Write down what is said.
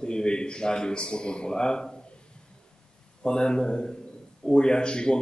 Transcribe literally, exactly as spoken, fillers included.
Tévé és rádiószpotokból áll, hanem óriási.